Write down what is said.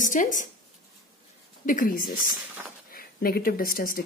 Distance decreases. Negative distance.